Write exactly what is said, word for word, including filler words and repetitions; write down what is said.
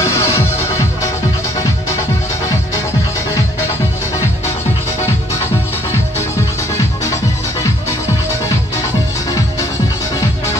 (no speech)